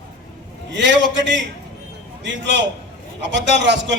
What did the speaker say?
ఏ ఒక్కటి దీంట్లో అబద్ధాలు రాసుకోలేదు.